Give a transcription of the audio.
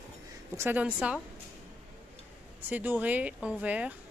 Donc ça donne ça. C'est doré en verre.